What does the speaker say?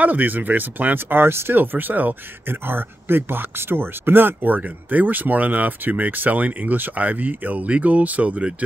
Lot of these invasive plants are still for sale in our big box stores, but not Oregon. They were smart enough to make selling English ivy illegal so that it